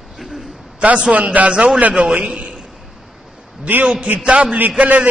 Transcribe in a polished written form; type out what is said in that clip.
تاسو اندازه ولګوئ، دیو کتاب لیکلی.